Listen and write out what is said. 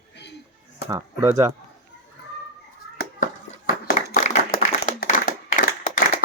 हां, पुढं जा.